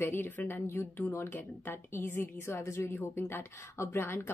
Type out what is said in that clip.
Very different and you do not get that easily. So I was really hoping that a brand